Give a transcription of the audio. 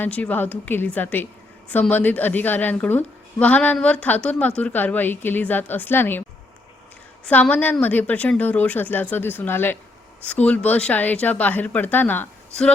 वाहतूक केली जाते. संबंधित अधिकाऱ्यांकडून वाहनांवर थातूरमातूर कारवाई केली जात असल्याने सामान्यांमध्ये प्रचंड रोष असल्याचं दिसून आलंय. स्कूल बस शाळेच्या बाहेर पडताना.